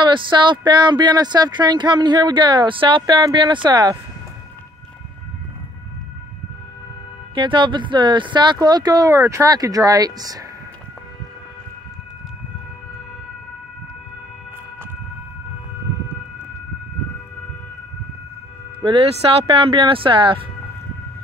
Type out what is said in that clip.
Have a southbound BNSF train coming. Here we go. Southbound BNSF. Can't tell if it's the SAC Loco or a trackage rights. But it is southbound BNSF.